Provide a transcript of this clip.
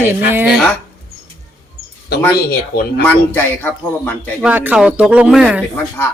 แน่ ฮะ ต้องมีเหตุผลครับ มั่นใจครับเพราะว่ามั่นใจ ว่าเขาตกลงมา เป็นวันพระ